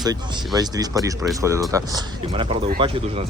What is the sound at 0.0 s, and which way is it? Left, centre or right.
Speech, centre.